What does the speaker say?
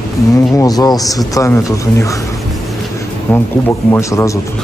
Ну, зал с цветами тут у них. Вон кубок мой сразу тут.